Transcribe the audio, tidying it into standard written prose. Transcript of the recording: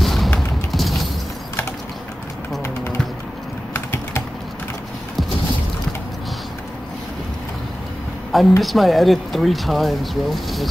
Oh my. I missed my edit 3 times, bro.